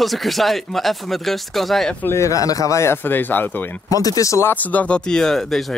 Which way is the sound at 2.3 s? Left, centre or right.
Left.